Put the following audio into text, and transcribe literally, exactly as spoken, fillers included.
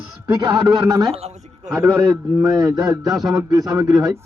পিকে hardware নামে, হার্ডওয়্যারের যা যা সামগ্রী সামগ্রী হয়।